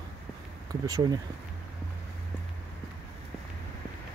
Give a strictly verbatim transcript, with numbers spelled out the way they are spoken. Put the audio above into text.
В капюшоне.